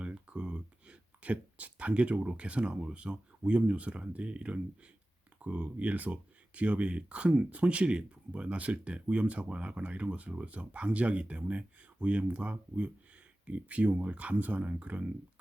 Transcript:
단계적으로 개선함으로써 위험 요소라든지 이런 예를 들어서 기업이 큰 손실이 뭐 났을 때 위험 사고가 나거나 이런 것을 위해서 방지하기 때문에 위험과 비용을 감소하는 그런.